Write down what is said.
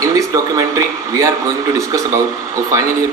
In this documentary, we are going to discuss about our final year.